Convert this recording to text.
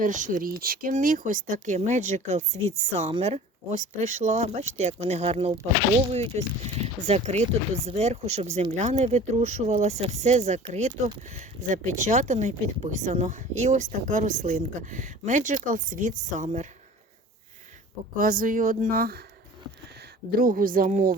Першорічки в них ось таке Magical Sweet Summer. Ось прийшла. Бачите, як вони гарно упаковують. Ось закрито тут зверху, щоб земля не витрушувалася. Все закрито, запечатано і підписано. І ось така рослинка. Magical Sweet Summer. Показую одна. Другу замовила.